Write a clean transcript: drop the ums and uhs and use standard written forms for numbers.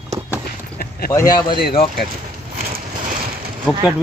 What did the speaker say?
પછી આ બધી રોકેટ. રોકેટ.